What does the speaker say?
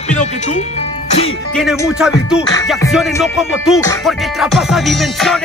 Rápido que tú. Sí, tiene mucha virtud y acciones no como tú, porque traspasa dimensiones.